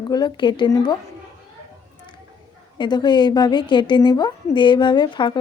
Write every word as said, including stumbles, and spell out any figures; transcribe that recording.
গুলো কেটে নেব। এ দেখো, এইভাবে কেটে নেব, দিয়ে এইভাবে ফাঁকা।